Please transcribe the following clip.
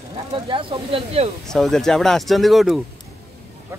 କାଠ, ଗ୍ୟାସ୍ ସବୁ ଚାଲିଛି ଆଉ। ସବୁ ଚାଲିଛି। ଆପଣ ଆସିଛନ୍ତି କୋଉଠୁ?